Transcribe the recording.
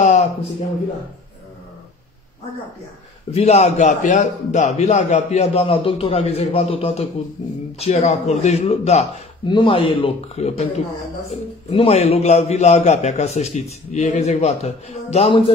Cum se cheamă vila? Agapia. Vila Agapia, da, Vila Agapia, doamna doctor a rezervat-o toată cu ce era acolo. Deci, da, nu mai e loc pentru, nu mai e loc la Vila Agapia, ca să știți, e rezervată. Dar am înțeles.